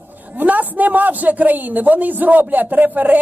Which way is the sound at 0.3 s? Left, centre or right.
Right.